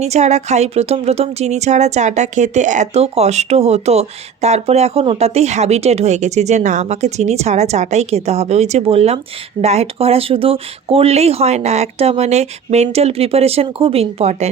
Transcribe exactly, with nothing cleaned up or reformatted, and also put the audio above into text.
চিনি ছাড়া খাই। প্রথম প্রথম চিনি ছাড়া চাটা খেতে এত কষ্ট হতো, তারপরে এখন ওটাতেই হ্যাবিটেড হয়ে গেছি যে না, আমাকে চিনি ছাড়া চাটাই খেতে হবে। ওই যে বললাম, ডায়েট করা শুধু করলেই হয় না, একটা মানে মেন্টাল প্রিপারেশন খুব ইম্পর্ট্যান্ট।